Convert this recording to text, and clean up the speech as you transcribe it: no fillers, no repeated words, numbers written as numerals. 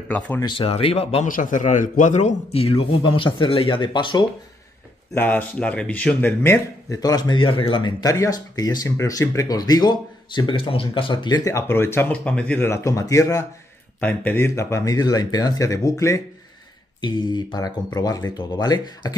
El plafón es de arriba. Vamos a cerrar el cuadro y luego vamos a hacerle ya de paso la revisión del MER, de todas las medidas reglamentarias, porque ya siempre que os digo, siempre que estamos en casa al cliente, aprovechamos para medirle la toma tierra, para medir la impedancia de bucle y para comprobarle todo, ¿vale? Aquí.